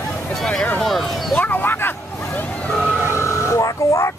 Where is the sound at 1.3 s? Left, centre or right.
Left.